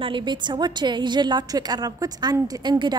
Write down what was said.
ቤተሰቦች ይዤላችሁ የቀረብኩት አንድ እንግዳ።